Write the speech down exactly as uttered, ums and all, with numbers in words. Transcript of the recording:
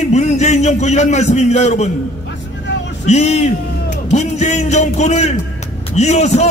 문재인 정권이란 말씀입니다, 여러분. 이 문재인 정권을 이어서.